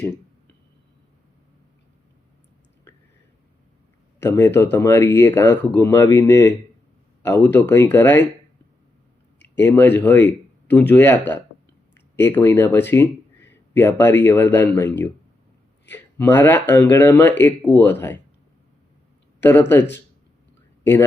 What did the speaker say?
તમે તો તમારી એક આંખ ગુમાવીને આવું તો કંઈ કરાય? એમ જ હોય, તું જોયા કર. એક મહિના પછી વ્યાપારીએ વરદાન માંગ્યું, મારા આંગણામાં એક કૂવો થાય. તરત જ એના